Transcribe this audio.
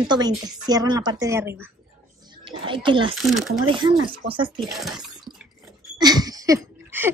120, cierran la parte de arriba. Ay, qué lástima, cómo dejan las cosas tiradas.